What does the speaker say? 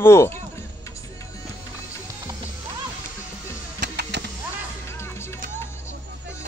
Vous.